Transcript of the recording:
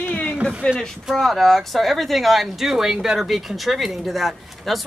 Seeing the finished product, so everything I'm doing better be contributing to that. That's